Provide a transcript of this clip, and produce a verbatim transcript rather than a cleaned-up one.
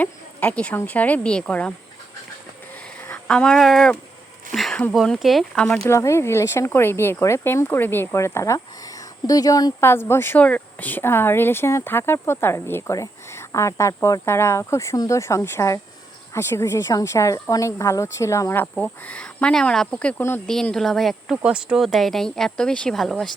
একই সংসারে বিয়ে করা। আমার বোনকে আমার দুলাভাই রিলেশন করে বিয়ে করে, প্রেম করে বিয়ে করে। তারা দুজন পাঁচ বছর রিলেশনে থাকার পর তারা বিয়ে করে। আর তারপর তারা খুব সুন্দর সংসার, হাসি খুশি সংসার, অনেক ভালো ছিল আমার আপু। মানে আমার আপুকে কোনো দিন দুলাভাই একটু কষ্টও দেয় নাই, এত বেশি ভালোবাসত।